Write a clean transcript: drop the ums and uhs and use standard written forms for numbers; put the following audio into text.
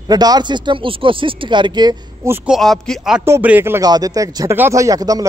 Radar system उसको assist करके उसको आपकी ऑटो ब्रेक लगा देता है। एक झटका था यकदम।